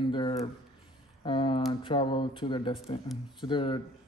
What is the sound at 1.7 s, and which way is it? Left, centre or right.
Speech, centre.